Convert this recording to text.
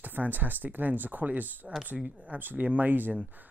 A fantastic lens. The quality is absolutely, absolutely amazing.